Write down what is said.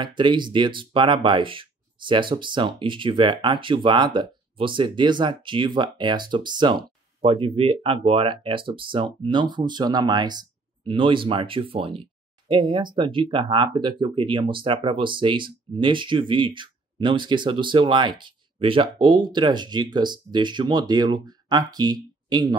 Três dedos para baixo. Se essa opção estiver ativada, você desativa esta opção. Pode ver agora, esta opção não funciona mais no smartphone. É esta dica rápida que eu queria mostrar para vocês neste vídeo. Não esqueça do seu like. Veja outras dicas deste modelo aqui em